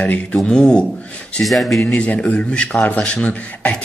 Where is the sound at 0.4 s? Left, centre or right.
Centre.